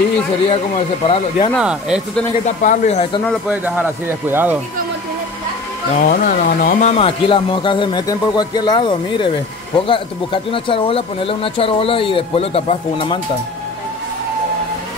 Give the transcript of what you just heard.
Sí, sería como de separarlo. Diana, esto tienes que taparlo, hija. Esto no lo puedes dejar así descuidado. No, no, no, no, mamá. Aquí las moscas se meten por cualquier lado. Mire, ve. Ponga, buscate una charola, ponerle una charola y después lo tapas con una manta.